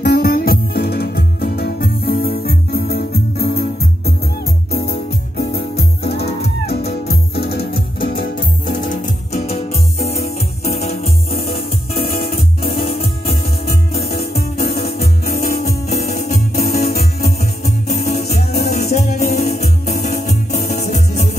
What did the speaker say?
(no speech)